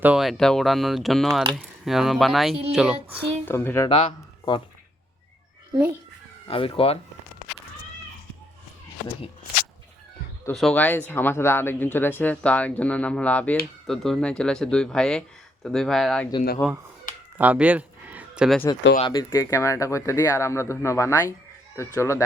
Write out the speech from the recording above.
তো এটা ওড়ানোর জন্য আর আমরা বানাই। চলো তো ভিডিওটা কর আবির কর দেখি। তো সো গাইস, আমার সাথে আরেকজন চলে এসেছে। তো আরেকজনের নাম হলো আবির। তো দুজনেই চলে এসেছে দুই ভাইয়ে। তো দুই ভাইয়ের আরেকজন দেখো আবির চলে এসেছে। তো আবিরকে ক্যামেরাটা করতে দিই আর আমরা দুজন বানাই। তো চলো।